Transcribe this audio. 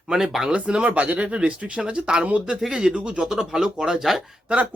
মানে বাংলা সিনেমার বাজেটের একটা রেস্ট্রিকশন আছে, তার মধ্যে থেকে যেটুকু যতটা ভালো করা যায় তারা।